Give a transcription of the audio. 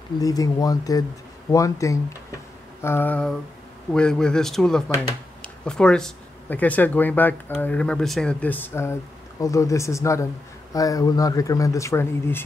Leaving wanting with this tool of mine. Of course, like I said, going back, I remember saying that this, although this is not an, I will not recommend this for an EDC.